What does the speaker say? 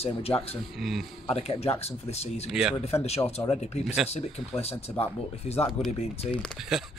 Same with Jackson. I'd have kept Jackson for this season. Yeah. We're a defender short already. People say Sibbick can play centre back, but if he's that good, he'd be in team.